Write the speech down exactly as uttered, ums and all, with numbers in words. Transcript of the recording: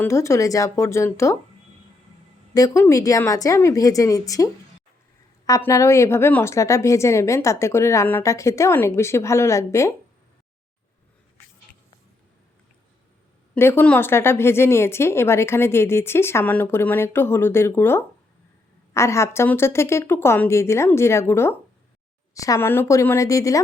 গন্ধ চলে যাওয়া পর্যন্ত। দেখুন, মিডিয়াম আঁচে আমি ভেজে নিচ্ছি। আপনারাও এভাবে মশলাটা ভেজে নেবেন, তাতে করে রান্নাটা খেতে অনেক বেশি ভালো লাগবে। দেখুন, মশলাটা ভেজে নিয়েছি। এবার এখানে দিয়ে দিচ্ছি সামান্য পরিমাণে একটু হলুদের গুঁড়ো আর হাফ চামচের থেকে একটু কম দিয়ে দিলাম জিরা গুঁড়ো, সামান্য পরিমাণে দিয়ে দিলাম।